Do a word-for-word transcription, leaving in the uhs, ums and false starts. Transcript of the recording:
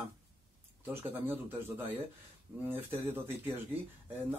Troszkę tam miodu też dodaję wtedy do tej pierzgi. No,